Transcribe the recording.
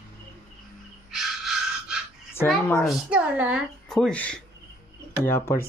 Saint मार। फुश। यहाँ पर।